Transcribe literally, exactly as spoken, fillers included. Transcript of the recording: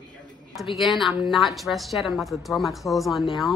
To begin, I'm not dressed yet. I'm about to throw my clothes on now.